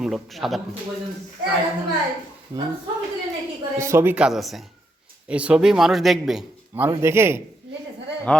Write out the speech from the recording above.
Note 7-8। ছবি কাজ আছে, এই ছবি মানুষ দেখবে, মানুষ দেখে। হ্যাঁ।